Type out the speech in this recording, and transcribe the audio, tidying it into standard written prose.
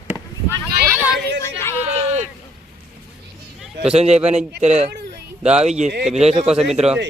તો સંજયભાઈને અત્યારે દવા આવી ગઈ, તમે જોઈ શકો છો મિત્રો.